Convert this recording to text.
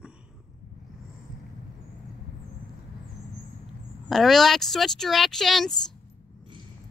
Let her relax. Switch directions.